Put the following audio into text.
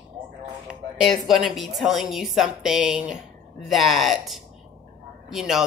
is going to be telling you something that, you know,